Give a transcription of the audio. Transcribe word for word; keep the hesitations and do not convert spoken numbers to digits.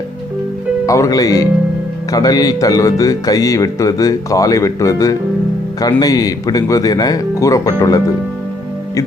அவர்களை கடலில் தள்ளுவது, கையை வெட்டுவது, காலை வெட்டுவது, கண்ணை பிடுங்குவது என கூறப்பட்டுள்ளது.